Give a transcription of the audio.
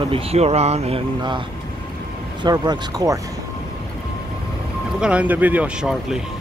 Be Huron and Surbrex Court. And we're gonna end the video shortly.